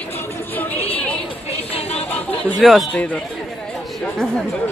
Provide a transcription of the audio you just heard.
Звезды идут.